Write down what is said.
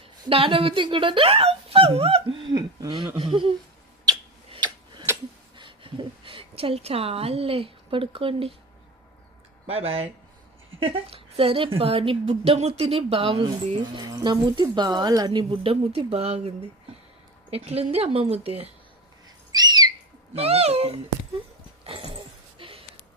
నాన్న మూతి కూడా. చాలు చాలే, పడుకోండి. Bye bye. సరే పా, నీ బుడ్డ మూతిని బాగుంది, నా మూతి బాగా, నీ బుడ్డ మూతి బాగుంది. ఎట్లుంది అమ్మ మూతి?